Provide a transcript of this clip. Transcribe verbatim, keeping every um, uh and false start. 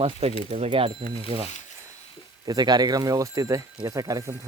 मस्त की त्याचं काही अडचण नाही. तेव्हा त्याचा कार्यक्रम व्यवस्थित आहे, याचा कार्यक्रम.